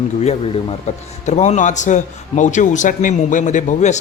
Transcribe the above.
घेऊया व्हिडिओमार्फत. तर भावांनो, आज मौजे उसाटणे मुंबईमध्ये भव्य असं.